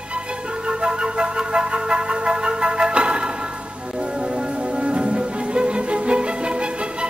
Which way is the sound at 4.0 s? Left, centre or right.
Right.